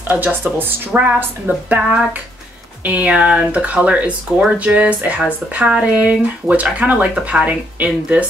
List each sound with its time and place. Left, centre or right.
0.1 s speech: right
1.8 s speech: centre